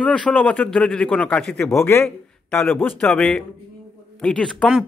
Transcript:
15-16 বছর ধরে যদি কোনো কাশিতে ভোগে, তাহলে বুঝতে হবে it is.